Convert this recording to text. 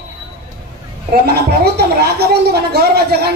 మన ప్రభుత్వం రాకముందు మన గౌరవ జగన్.